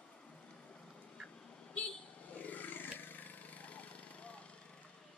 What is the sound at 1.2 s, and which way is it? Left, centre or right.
Vehicle, left.